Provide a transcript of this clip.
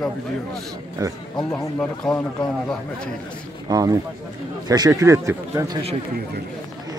Biliyoruz. Evet. Allah onları kanı kanı rahmet eylesin. Amin. Teşekkür ettim. Ben teşekkür ederim.